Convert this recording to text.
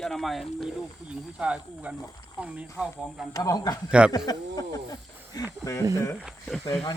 อนามัยมีรูปผู้หญิงผู้ชายคู่กันบอกห้องนี้เข้าพร้อมกัน ครับพร้อมกัน ครับ เต๋อเต๋อเต๋อ